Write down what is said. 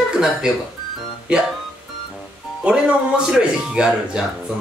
くなくてよかった。いや、俺の面白い時期があるじゃん。そ